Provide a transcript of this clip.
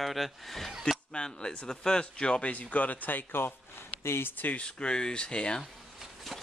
How to dismantle it. So the first job is you've got to take off these two screws here.